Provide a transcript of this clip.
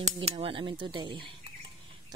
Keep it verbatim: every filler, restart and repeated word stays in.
Yung ginawa namin today.